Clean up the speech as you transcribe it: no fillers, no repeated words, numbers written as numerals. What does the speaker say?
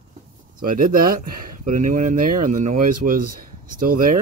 So I did that, put a new one in there, and the noise was still there.